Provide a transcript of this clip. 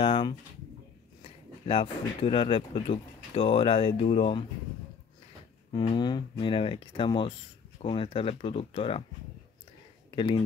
La futura reproductora de Duro. Mira, aquí estamos con esta reproductora. Qué linda.